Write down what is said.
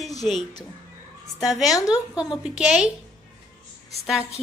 Jeito. Está vendo como eu piquei? Está aqui.